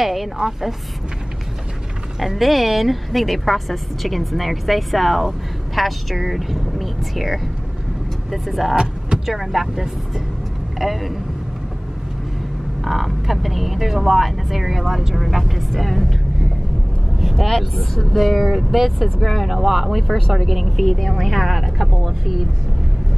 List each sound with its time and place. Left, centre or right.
0.0 s speech: centre
2.1 s speech: centre
12.8 s speech: centre
17.2 s speech: centre